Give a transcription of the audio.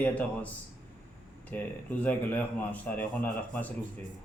থাকস, তে রোজা গেল এক মাস, আর এখন আর এক মাসের উপরে।